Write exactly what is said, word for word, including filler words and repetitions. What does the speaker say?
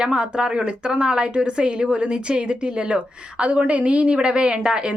മാത്രം അറിയുള്ളൂ. ഇത്ര നാളായിട്ട് ഒരു സെയിൽ പോലും നീ ചെയ്തിട്ടില്ലല്ലോ, അതുകൊണ്ട് നീ ഇനി ഇവിടെ വേണ്ട.